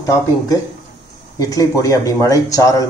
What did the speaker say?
டாப்பிங்க்கு இட்லி பொடி அப்படி மழை சாரல்.